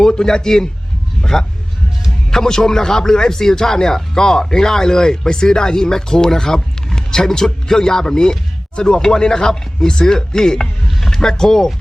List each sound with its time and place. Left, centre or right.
0.0 s speech: centre
1.2 s a sound: centre
2.3 s speech: centre